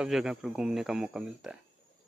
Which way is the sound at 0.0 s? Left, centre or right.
Centre.